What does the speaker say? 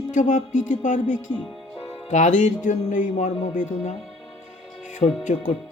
জবাব দিতে পারবে কি? কাদের জন্য এই মর্মবেদনা সহ্য করতে?